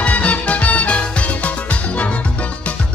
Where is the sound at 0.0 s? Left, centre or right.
Left.